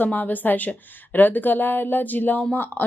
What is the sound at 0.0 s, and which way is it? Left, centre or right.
Speech, left.